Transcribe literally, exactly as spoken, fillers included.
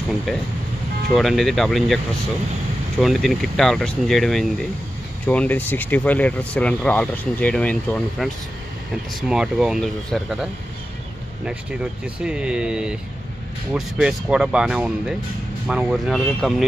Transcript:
ఉంటే చూడండి, ఇది డబుల్ ఇంజెక్టర్స్. చూడండి, దీని కిట్ ఆల్టరేషన్ చేయడం అయింది. చూడండి, ఇది sixty five litres cylinder alteration చేయడం అయింది. చూడండి ఫ్రెండ్స్, ఎంత స్మార్ట్గా ఉందో చూసారు కదా. నెక్స్ట్ ఇది వచ్చేసి బూట్ స్పేస్ కూడా బాగానే ఉంది. మనం ఒరిజినల్గా కంపెనీ.